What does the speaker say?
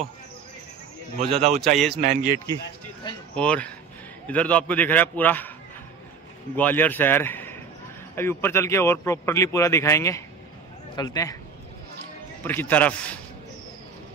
बहुत ज़्यादा ऊंचाई है इस मेन गेट की। और इधर तो आपको दिख रहा है पूरा ग्वालियर शहर। अभी ऊपर चल के और प्रॉपरली पूरा दिखाएंगे। चलते हैं ऊपर की तरफ।